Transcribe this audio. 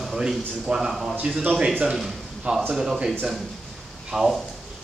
合理直观了哈，其实都可以证明，好，这个都可以证明。好。